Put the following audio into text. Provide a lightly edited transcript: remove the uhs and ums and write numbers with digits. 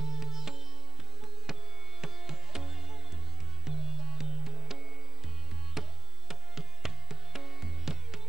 (no speech)